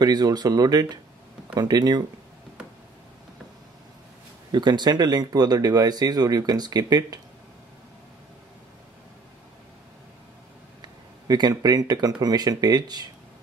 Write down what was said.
Is also loaded. Continue. You can send a link to other devices or you can skip it. We can print a confirmation page.